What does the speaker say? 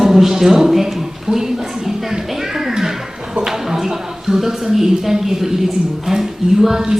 보시죠. 못해 보이는 것은 일단 뺏고 봅니다. 아직 도덕성의 1단계에도 이르지 못한 유아기.